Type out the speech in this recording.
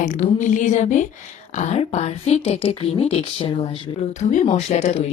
একদম মিলিয়ে যাবে আর পারফেক্ট একটা ক্রিমি টেক্সচারও আসবে। প্রথমে মশলাটা তৈরি।